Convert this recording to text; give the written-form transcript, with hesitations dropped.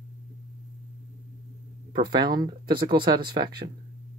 Profound physical satisfaction.